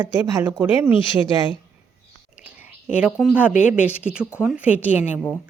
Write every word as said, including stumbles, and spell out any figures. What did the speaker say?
যাতে ভালো করে মিশে যায়। এরকমভাবে বেশ কিছুক্ষণ ফেটিয়ে নেব।